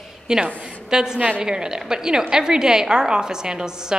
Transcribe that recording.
You know, that's neither here nor there. But, you know, every day our office handles